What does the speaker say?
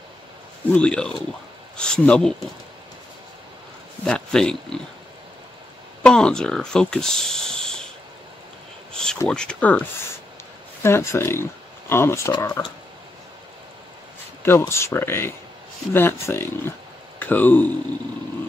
Rulio, Snubbull, That Thing, Bonzer, Focus, Scorched Earth, That Thing, Omastar, Double Spray, That Thing, Code.